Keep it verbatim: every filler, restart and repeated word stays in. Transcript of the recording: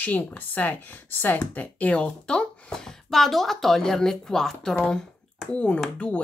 cinque, sei, sette e otto. Vado a toglierne quattro. uno, due,